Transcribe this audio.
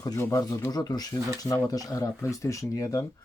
Chodziło bardzo dużo, to już się zaczynała też era PlayStation 1.